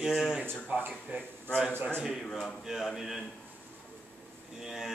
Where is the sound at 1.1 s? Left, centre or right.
Right.